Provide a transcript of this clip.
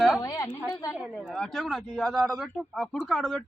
అటే కూడా అది ఆడబెట్టు, ఆ కుడుకు ఆడబెట్టు.